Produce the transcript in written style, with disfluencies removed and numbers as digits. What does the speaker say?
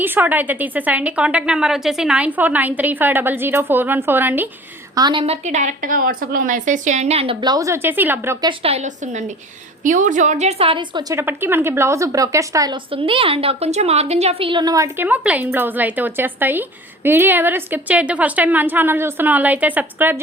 Shot అయితే తీసేసేయండి. Contact number వచ్చేసి 9493500414 అండి. ఆ నెంబర్కి డైరెక్ట్గా వాట్సాప్లో మెసేజ్ చేయండి. అండ్ బ్లౌజ్ వచ్చేసి ఇలా బ్రొకెట్ స్టైల్ వస్తుందండి. ప్యూర్ జార్జెట్ సారీస్కి వచ్చేటప్పటికి మనకి blouse brocade style వస్తుంది. అండ్ కొంచెం ఆర్గంజా ఫీల్ ఉన్న వాటికేమో ప్లెయిన్ బ్లౌజ్లు అయితే వచ్చేస్తాయి. వీడియో ఎవరు స్కిప్ చేయొద్దు. ఫస్ట్ టైం మన ఛానల్ చూస్తున్న వాళ్ళు అయితే సబ్స్క్రైబ్.